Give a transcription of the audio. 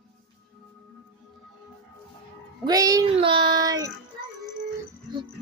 Green light.